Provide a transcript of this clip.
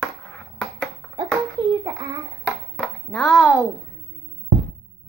Okay, I can use the axe. No.